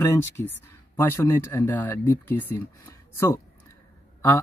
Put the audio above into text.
French kiss, passionate and deep kissing. So